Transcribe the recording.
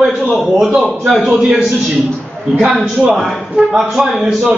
位做的活动就在做这件事情，你看得出来，它串联的时候。